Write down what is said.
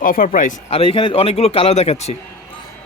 Offer price. আর এখানে অনেকগুলো colour দেখাচ্ছি।